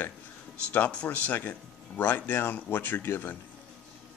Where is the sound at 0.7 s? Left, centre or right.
Centre.